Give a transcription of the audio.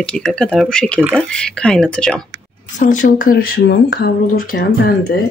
Dakika kadar bu şekilde kaynatacağım. Salçalı karışımım kavrulurken ben de